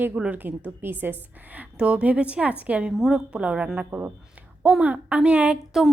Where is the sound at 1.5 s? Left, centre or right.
Centre.